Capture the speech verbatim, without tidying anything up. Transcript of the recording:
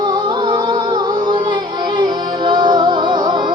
રે.